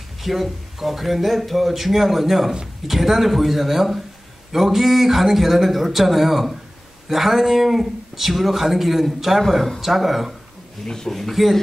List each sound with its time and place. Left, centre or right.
0.2 s a man's voice: centre
10.9 s speech: centre
11.1 s speech: centre